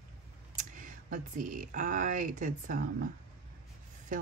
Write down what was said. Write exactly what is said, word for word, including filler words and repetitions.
Let's see, I did some